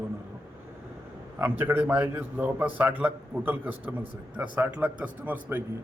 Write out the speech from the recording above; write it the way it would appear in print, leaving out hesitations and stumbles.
आमच्याकडे माझे जवळपास 60 लाख टोटल कस्टमर्स आहेत. त्या 60 लाख कस्टमर्सपैकी.